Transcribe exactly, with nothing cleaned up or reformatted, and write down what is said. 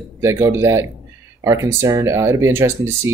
that go to that are concerned. Uh, it'll be interesting to see.